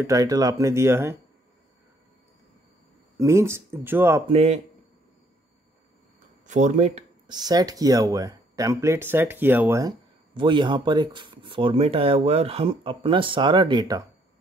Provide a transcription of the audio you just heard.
Title आपने दिया है, मीन्स जो आपने फॉर्मेट सेट किया हुआ है, टेम्पलेट सेट किया हुआ है, वो यहाँ पर एक फॉर्मेट आया हुआ है और हम अपना सारा डेटा।